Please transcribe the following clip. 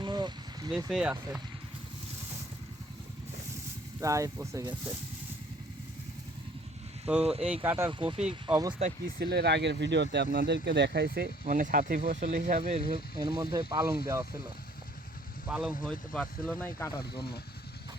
বেঁচেই আছে, প্রায় পচে গেছে। তো এই কাটার কপি অবস্থা কি ছিল এর আগের ভিডিওতে আপনাদেরকে দেখাইছে, মানে সাথী ফসল হিসাবে এর মধ্যে পালং দেওয়া ছিল, পালং হইতে পারছিল না এই কাটার জন্য।